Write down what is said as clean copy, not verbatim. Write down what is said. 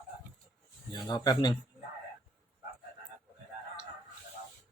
เดี๋ยวรอแป๊บหนึ่ง